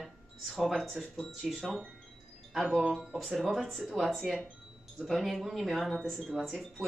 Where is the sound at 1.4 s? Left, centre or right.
Centre.